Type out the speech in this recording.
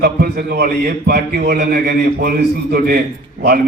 తప్పనిసరిగా వాళ్ళు ఏ పార్టీ వాళ్ళైనా కానీ పోలీసులతోటే వాళ్ళ.